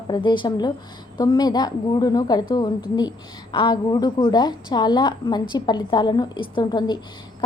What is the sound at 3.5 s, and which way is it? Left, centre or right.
A woman's voice, centre.